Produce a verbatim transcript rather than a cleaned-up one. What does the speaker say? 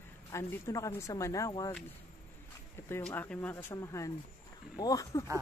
Andito na kami sa Manaoag. Ito yung aking mga kasamahan. Oh!